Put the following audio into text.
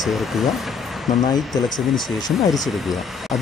ചേർക്കുക. നന്നായി തിളച്ചതിന് ശേഷം അരിച്ചെടുക്കുക.